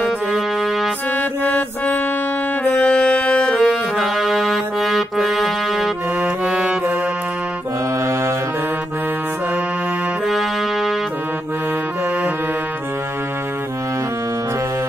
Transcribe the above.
सुर श्रृंगार हार पहने गल, पालन सबका तुम करती। जय।